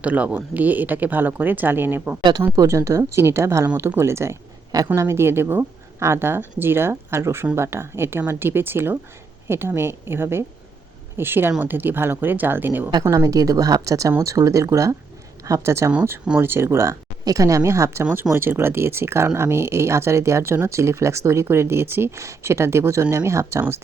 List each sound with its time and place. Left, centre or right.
0.0 s speech: centre
2.6 s speech: right
13.1 s speech: right
17.2 s speech: right